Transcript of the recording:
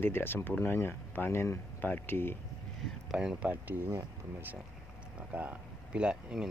Tidak sempurnanya panen padinya pemirsa. Maka bila ingin.